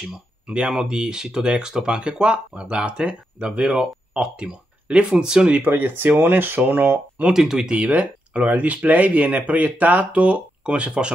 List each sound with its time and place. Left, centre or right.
0.0 s speech: centre
5.6 s speech: right
7.2 s speech: centre
7.7 s speech: right